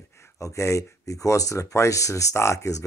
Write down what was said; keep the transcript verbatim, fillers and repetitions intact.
Okay, because the price of the stock is